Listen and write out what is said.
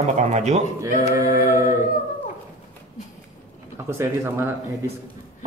Bakal maju. Yeay. Aku seri sama Edis.